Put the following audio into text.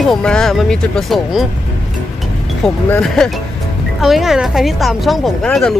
ผมมา มันมีจุดประสงค์ ผมนะ เอาง่ายๆนะ ใครที่ตามช่องผมก็น่าจะรู้